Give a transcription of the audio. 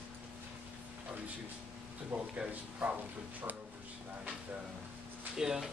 Obviously, to both guys, some problems with turnovers tonight. Yeah.